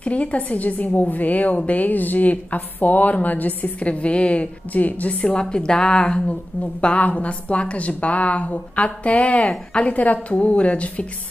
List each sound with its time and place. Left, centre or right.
0.0 s a woman's voice: left
5.2 s a woman's voice: left
6.6 s a woman's voice: left
9.9 s a woman's voice: left